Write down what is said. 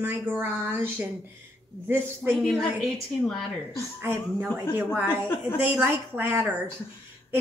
My garage and this thing. Why do you have 18 ladders? I have no idea why. They like ladders.